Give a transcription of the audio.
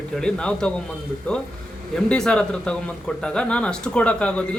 ಹೇಳಿ ನಾವು ತೊಗೊಂಬಂದ್ಬಿಟ್ಟು MD sir ಹತ್ರ ತೊಗೊಂಬಂದು ಕೊಟ್ಟಾಗ ನಾನು ಅಷ್ಟು ಕೊಡೋಕ್ಕಾಗೋದಿಲ್ಲ.